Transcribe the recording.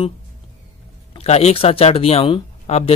का एक साथ चार्ट दिया हूँ, आप देख।